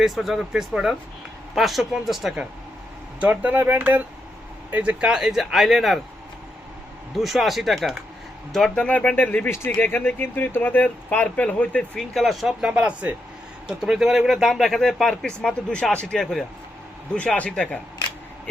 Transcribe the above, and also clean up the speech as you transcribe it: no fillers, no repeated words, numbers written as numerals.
Face powder 550 টাকা। জর্দানা ব্র্যান্ডের এই যে আইলাইনার 280 টাকা। জর্দানা ব্র্যান্ডের লিপস্টিক, এখানে কিন্তু তোমাদের পার্পেল হইতে পিঙ্ক কালার সব নাম্বার আছে। তো তোমরা নিতে পারো, এগুলোর দাম রাখা যায় পার পিস মাত্র 280 টাকা করে, 280 টাকা।